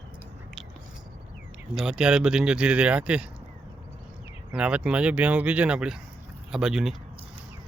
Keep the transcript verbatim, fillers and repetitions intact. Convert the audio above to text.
તો અત્યારે બધી જો ધીરે ધીરે હાકે. અને આ વચમાં જો ભેં ઊભી છે ને આપણી આ બાજુની.